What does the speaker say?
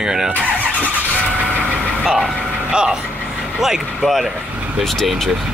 Right now. Oh, oh, like butter. There's danger.